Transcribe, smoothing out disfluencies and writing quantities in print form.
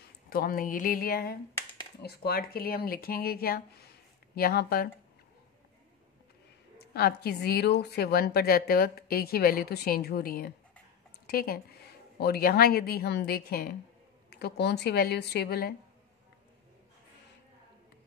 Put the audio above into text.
तो हमने ये ले लिया है। स्क्वाड के लिए हम लिखेंगे क्या, यहाँ पर आपकी 0 से 1 पर जाते वक्त एक ही वैल्यू तो चेंज हो रही है, ठीक है। और यहाँ यदि हम देखें तो कौन सी वैल्यू स्टेबल है?